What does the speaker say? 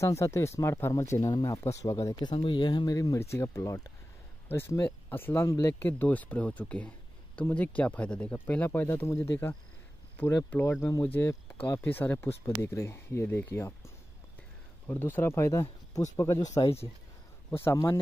किसान साथियों, smart farmer channel में आपका स्वागत है। किसान भाई, यह है मेरी मिर्ची का प्लॉट और इसमें असलान ब्लैक के 2 स्प्रे हो चुके हैं। तो मुझे क्या फ़ायदा देखा? पहला फ़ायदा तो मुझे देखा पूरे प्लॉट में मुझे काफ़ी सारे पुष्प दिख रहे हैं, ये देखिए आप। और दूसरा फ़ायदा, पुष्प का जो साइज है वो सामान्य।